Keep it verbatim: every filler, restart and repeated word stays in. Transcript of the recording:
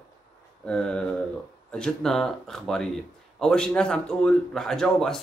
آه، اجتنا إخبارية. أول شيء الناس عم تقول رح اجاوب على.